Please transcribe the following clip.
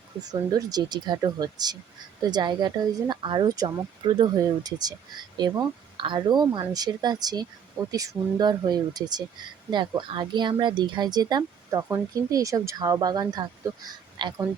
খুব সুন্দর জেটিঘাটও হচ্ছে। তো জায়গাটা ওই জন্য আরও চমকপ্রদ হয়ে উঠেছে এবং আরও মানুষের কাছে অতি সুন্দর হয়ে উঠেছে। দেখো, আগে আমরা দীঘায় যেতাম, তখন কিন্তু এইসব ঝাউ বাগান থাকতো। এখন।